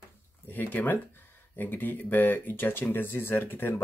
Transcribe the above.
ይሄ ገመድ እንግዲህ በእጃችን እንደዚህ ዘርግተን።